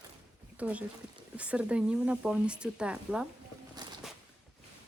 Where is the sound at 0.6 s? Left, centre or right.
Centre.